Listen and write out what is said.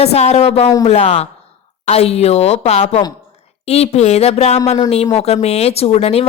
సార్వభౌములా, అయ్యో పాపం, ఈ పేద బ్రాహ్మణుని ముఖమే చూడని.